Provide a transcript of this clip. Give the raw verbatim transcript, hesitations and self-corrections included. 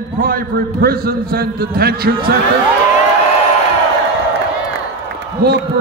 Private prisons and detention centers. Corporate.